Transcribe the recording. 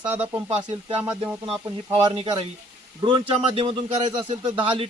साधा पंप असेल त्या माध्यमातून आपण ही फवारणी करावी. ड्रोनच्या माध्यमातून करायचं असेल तर 10 लिटर.